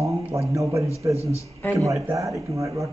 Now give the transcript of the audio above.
Like nobody's business. He can write that, he can write Rock.